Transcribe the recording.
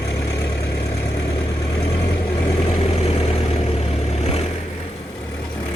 (no speech)